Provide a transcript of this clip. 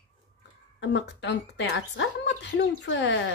اما قطعوهم قطيعات صغار، اما طحنوهم في.